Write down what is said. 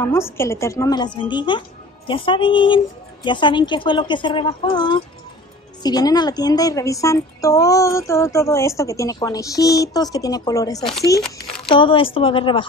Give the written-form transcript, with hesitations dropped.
Vamos, que el Eterno me las bendiga. Ya saben qué fue lo que se rebajó. Si vienen a la tienda y revisan todo, todo, todo esto que tiene conejitos, que tiene colores así, todo esto va a haber rebajado.